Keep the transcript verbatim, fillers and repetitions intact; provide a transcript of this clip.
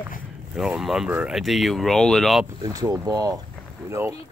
I don't remember. I think you roll it up into a ball, you know?